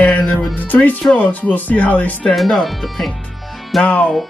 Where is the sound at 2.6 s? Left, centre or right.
Centre.